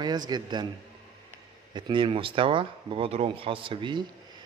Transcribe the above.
مميز جدا، 2 مستوى ببدروم خاص بيه.